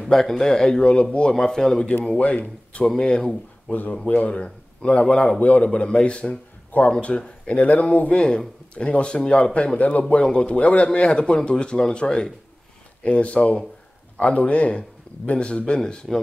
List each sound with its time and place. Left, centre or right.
0.1 s speech: centre
1.8 s speech: left
4.1 s speech: left
13.0 s speech: left